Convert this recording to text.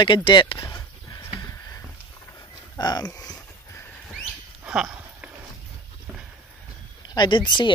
Like a dip. Huh. I did see